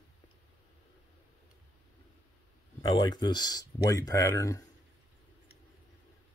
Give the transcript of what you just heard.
I like this white pattern.